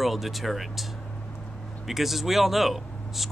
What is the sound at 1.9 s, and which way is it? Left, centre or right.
Speech, centre.